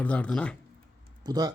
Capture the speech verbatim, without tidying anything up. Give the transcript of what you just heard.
Ardı ardına. Bu da.